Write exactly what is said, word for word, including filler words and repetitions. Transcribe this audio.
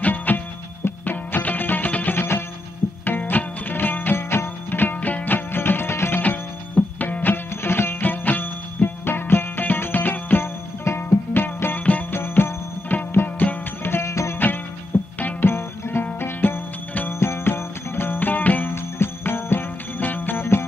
(no speech)